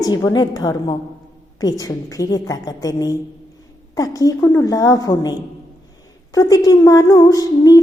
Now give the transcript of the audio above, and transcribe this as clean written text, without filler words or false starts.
জীবনের ধর্ম, পেছন ফিরে তাকাতে নেই, তাকিয়ে কোনো লাভও নেই। প্রতিটি মানুষ।